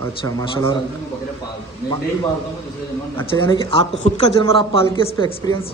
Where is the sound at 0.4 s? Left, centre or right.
Centre.